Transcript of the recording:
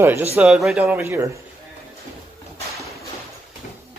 All right, just right down over here.